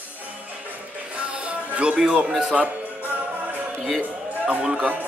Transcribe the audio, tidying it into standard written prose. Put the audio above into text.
जो भी हो अपने साथ ये अमूल का।